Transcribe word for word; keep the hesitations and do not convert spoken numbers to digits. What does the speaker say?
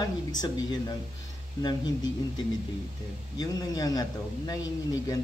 Ang ibig sabihin ng ng hindi intimidated? Yung nangangatog, nanginginig ang